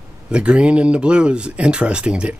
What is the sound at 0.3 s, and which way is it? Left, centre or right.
Speech, centre.